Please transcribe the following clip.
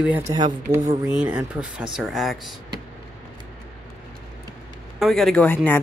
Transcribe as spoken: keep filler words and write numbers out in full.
We have to have Wolverine and Professor X. Now we gotta go ahead and add